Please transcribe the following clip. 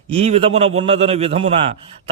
ఈ విధమున ఉన్నదను విధమున.